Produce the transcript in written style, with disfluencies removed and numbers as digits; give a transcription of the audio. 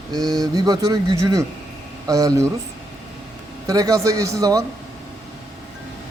Vibratörün gücünü ayarlıyoruz. Frekansa geçtiği zaman.